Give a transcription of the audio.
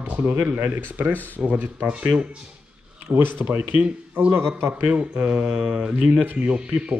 دخلوا غير ل AliExpress وغادي طابيو West Biking اولا غطابيو lunettes myopie pour.